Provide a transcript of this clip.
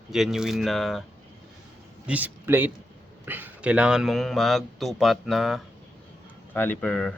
Genuine na disc plate, kailangan mong mag 2-pot na caliper.